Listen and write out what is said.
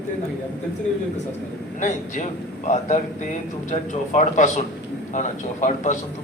ते नाही, आता त्यांचं नियोजन कसं असणार आहे? नाही, जे आता ते तुमच्या चौफाडपासून, हा ना, चौफाडपासून.